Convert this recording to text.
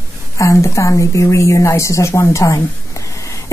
And the family be reunited at one time.